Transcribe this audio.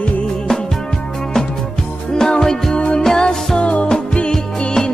Nahoi dunia sobi.